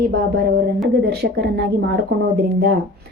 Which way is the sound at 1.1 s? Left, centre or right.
Right.